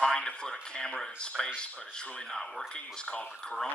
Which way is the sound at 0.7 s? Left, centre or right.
Centre.